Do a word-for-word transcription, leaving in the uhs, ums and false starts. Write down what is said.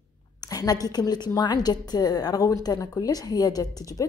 هنا كي كملت الماعن جات رغولت أنا كلش، هي جات تجبد.